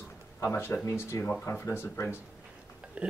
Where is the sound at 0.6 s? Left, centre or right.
Left.